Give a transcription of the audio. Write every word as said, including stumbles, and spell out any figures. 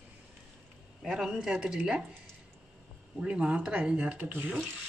വേറെ ഒന്നും ചേർത്തിട്ടില്ല, ഉള്ളി മാത്രമേ അതിന് ചേർത്തിട്ടുള്ളൂ.